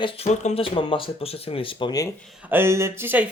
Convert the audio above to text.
PS4 też mam masę pozytywnych wspomnień, ale dzisiaj.